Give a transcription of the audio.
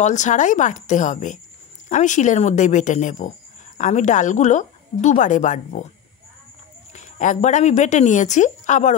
জল ছাড়াই বাটতে হবে। আমি শিলের মধ্যেই বেটে নেব। আমি ডালগুলো দুবারে বাটবো। একবার আমি বেটে নিয়েছি, আবারও।